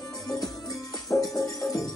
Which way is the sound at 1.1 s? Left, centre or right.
Left.